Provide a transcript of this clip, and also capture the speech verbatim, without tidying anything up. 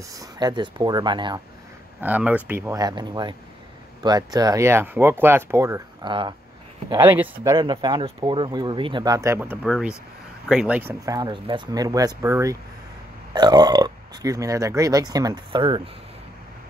Had this porter by now. Uh, most people have anyway. But, uh, yeah, world-class porter. Uh, I think this is better than the Founders Porter. We were reading about that with the breweries, Great Lakes and Founders, best Midwest brewery. Uh, excuse me there. The Great Lakes came in third.